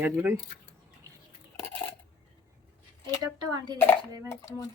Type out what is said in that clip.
এই টবটাও আন্টি দিয়েছিল, এবার মধ্যে।